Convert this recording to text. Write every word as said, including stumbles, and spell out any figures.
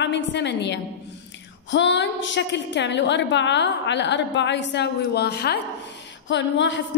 من ثمانية. هون شكل كامل، وأربعة على أربعة يساوي واحد. هون واحد.